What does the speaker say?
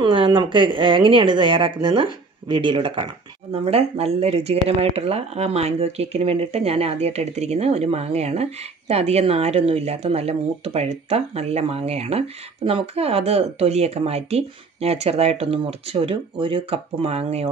നമുക്ക് എങ്ങനെയാണ് ഇത് തയ്യാറാക്കുന്നതെന്ന് വീഡിയോയിലൂടെ കാണാം. നമ്മുടെ നല്ല രുചികരമായിട്ടുള്ള ആ മാംഗോ കേക്കിന് വേണ്ടിയിട്ട് ഞാൻ ആദ്യമായിട്ട് എടുത്തിരിക്കുന്ന ഒരു മാങ്ങയാണ്. ഇത് അധികം നാരൊന്നും ഇല്ലാത്ത നല്ല മൂത്ത് പഴുത്ത നല്ല മാങ്ങയാണ്. അപ്പം നമുക്ക് അത് തൊലിയൊക്കെ മാറ്റി ചെറുതായിട്ടൊന്ന് മുറിച്ച് ഒരു കപ്പ് മാങ്ങയോളം.